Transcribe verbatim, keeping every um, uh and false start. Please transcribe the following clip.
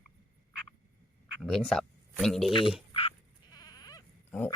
บ่เห็นสับนี่ดี โอ้